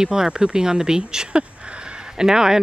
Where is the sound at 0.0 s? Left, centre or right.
Centre.